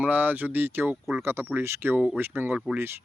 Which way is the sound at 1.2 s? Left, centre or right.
Right.